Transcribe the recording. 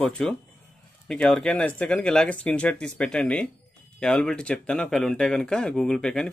మీకు ఎవరికైనా నచ్చితే కనుక ఇలాగే స్క్రీన్ షాట్ తీసి పెట్టండి, అవైలబిలిటీ చెప్తాను. ఒకవేళ ఉంటే కనుక గూగుల్ పే కానీ.